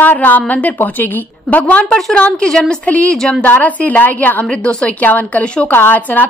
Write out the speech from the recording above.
राम मंदिर पहुंचेगी। भगवान परशुराम की जन्मस्थली जमदारा से लाया गया अमृत 251 कलशों का आज सनातन।